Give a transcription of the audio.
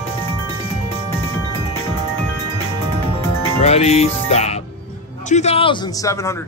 Ready, stop. 2,700.